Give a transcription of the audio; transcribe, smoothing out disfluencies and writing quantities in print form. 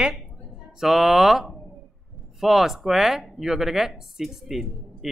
So 4 square, you are going to get 16.